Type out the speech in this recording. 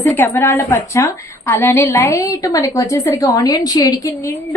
వచ్చేసరికి ఎమరాళ్ళ పచ్చ, అలానే లైట్ మనకి వచ్చేసరికి ఆనియన్ షేడ్ కి నిండు.